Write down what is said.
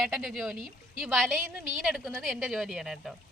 ചേട്ടന്റെ ജോലിയും ഈ വലയിൽ നിന്ന് മീൻ എടുക്കുന്നത് എന്റെ ജോലിയാണ് കേട്ടോ.